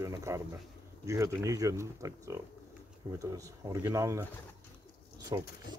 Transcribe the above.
Na karmę. Dzisiaj to nie idzie, tak to, mówię, to jest oryginalny sok.